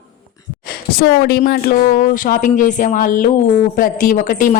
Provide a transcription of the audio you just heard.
So డిమార్ట్లో shopping చేసే వాళ్ళు ప్రతి ఒక్కటి.